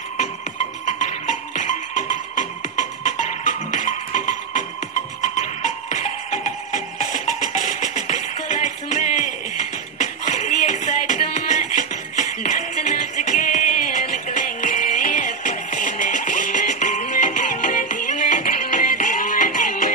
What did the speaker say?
(no speech)